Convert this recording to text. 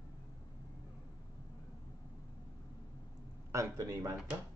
Anthony Mantha.